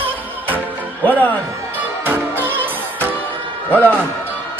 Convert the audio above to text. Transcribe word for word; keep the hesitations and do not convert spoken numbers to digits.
Hold on. Hold on.